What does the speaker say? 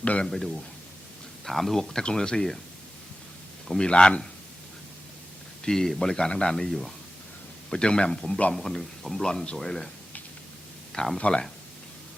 เดินไปดู ถามพวกแท็กซี่ ก็มีร้าน ที่บริการทางด้านนี้อยู่ ไปเจอแหม่มผมบลอนด์คนหนึ่งผมบลอนด์สวยเลย ถามเท่าไหร่